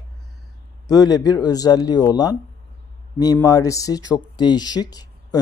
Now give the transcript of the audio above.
Böyle bir özelliği olan, mimarisi çok değişik.